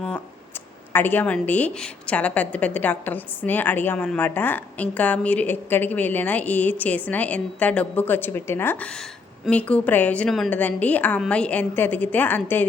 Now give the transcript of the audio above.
అడిగామండి. చాలా పెద్ద పెద్ద డాక్టర్స్ని అడిగామన్నమాట. ఇంకా మీరు ఎక్కడికి వెళ్ళినా, ఏ చేసినా, ఎంత డబ్బు ఖర్చు పెట్టినా మీకు ప్రయోజనం ఉండదండి. ఆ అమ్మాయి ఎంత ఎదిగితే అంతే.